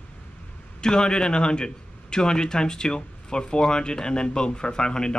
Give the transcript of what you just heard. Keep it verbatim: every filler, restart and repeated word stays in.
two hundred and a hundred. two hundred times two for four hundred, and then boom, for five hundred dollars.